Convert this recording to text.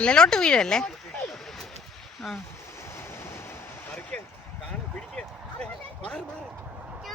കല്ലിലോട്ട് വീഴല്ലേ? ആ.